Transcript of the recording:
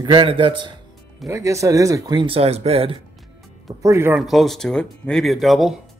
Granted, I guess that is a queen size bed. We're pretty darn close to it, maybe a double.